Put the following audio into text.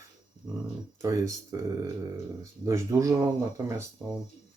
To jest dość dużo, natomiast no,